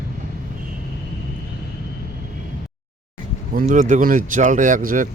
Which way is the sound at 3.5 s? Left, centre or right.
Right.